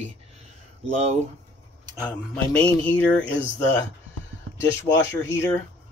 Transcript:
Low. My main heater is the dishwasher heater.